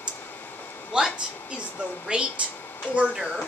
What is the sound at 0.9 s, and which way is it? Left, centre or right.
Speech, centre.